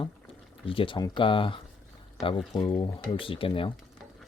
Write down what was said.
이게 정가라고 볼 수 있겠네요.